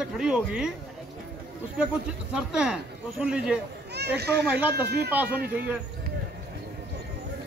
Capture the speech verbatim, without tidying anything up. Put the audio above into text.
खड़ी होगी, उसके कुछ शर्तें हैं, तो सुन लीजिए। एक तो महिला दसवीं पास होनी चाहिए।